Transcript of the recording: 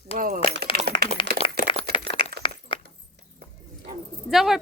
वा वा वा. जवळ.